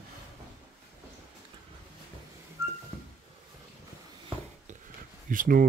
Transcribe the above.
Vishnu.